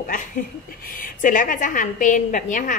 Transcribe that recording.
เสร็จแล้วก็จะหั่นเป็นแบบนี้ค่ะ